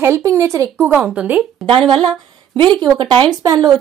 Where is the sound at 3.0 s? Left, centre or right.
Right.